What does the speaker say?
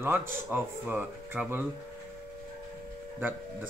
Lots of trouble that the